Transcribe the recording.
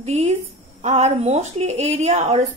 These are mostly area or